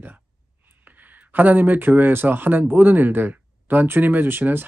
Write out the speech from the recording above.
하나님의 교회에서 하는 모든 일들, 또한 주님의 주시는